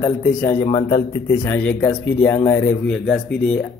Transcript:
Mentalité changer, mentalité tɛ changer. Gaspi de y'an ka rêve ye, Gaspi de ye.